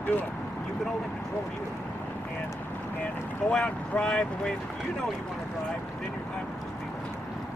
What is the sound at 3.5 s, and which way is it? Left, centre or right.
Speech, centre.